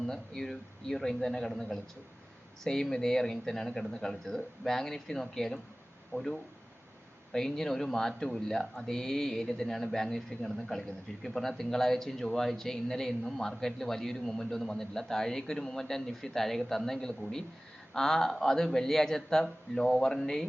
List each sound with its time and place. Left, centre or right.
0.1 s speech: centre
2.9 s speech: centre